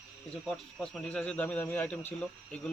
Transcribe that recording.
কিছু কসমেটিক্স আছে, দামি দামি আইটেম ছিল, এগুলো।